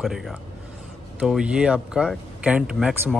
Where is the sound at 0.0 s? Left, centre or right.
Centre.